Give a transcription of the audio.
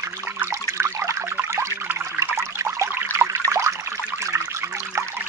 Leaning into any regular abnormalities. I have a super beautiful surface again, leaning into.